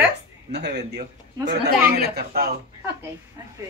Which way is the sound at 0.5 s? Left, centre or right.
Right.